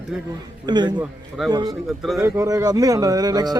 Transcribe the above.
കുറെ അന്ന് കണ്ടത്.